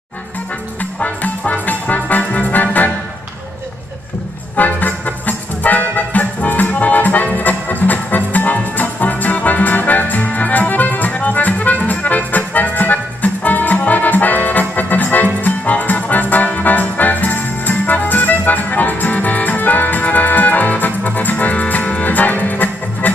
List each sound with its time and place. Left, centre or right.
0.9 s music: left
4.6 s music: left